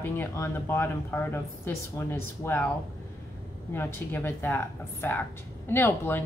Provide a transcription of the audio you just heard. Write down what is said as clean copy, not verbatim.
It on the bottom part of this one as well, you know, to give it that effect. And it'll blend.